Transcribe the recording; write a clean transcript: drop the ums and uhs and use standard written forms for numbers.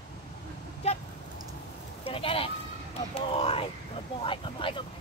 Jump. Get it, get it. Good boy. Good boy, good boy, good boy.